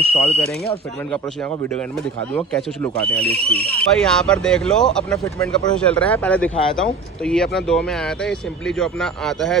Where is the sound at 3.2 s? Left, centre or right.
Right.